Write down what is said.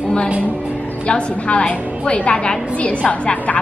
我们邀请他来为大家介绍一下。